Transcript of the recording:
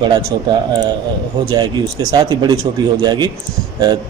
बड़ा छोटा हो जाएगी, उसके साथ ही बड़ी छोटी हो जाएगी।